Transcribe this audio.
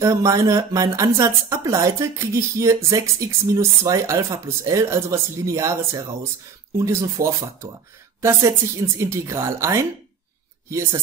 Meinen Ansatz ableite, kriege ich hier 6x minus 2 Alpha plus L, also was Lineares heraus und diesen Vorfaktor. Das setze ich ins Integral ein. Hier ist das